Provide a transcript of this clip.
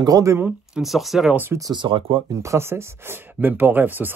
Un grand démon, une sorcière et ensuite ce sera quoi? Une princesse? Même pas en rêve, ce sera